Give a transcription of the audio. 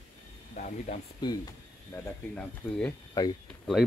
ដើមនេះដើមស្ពឺដែលឃើញដើមស្ពឺឯងទៅឥឡូវ។